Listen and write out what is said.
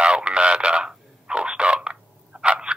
Murder. At.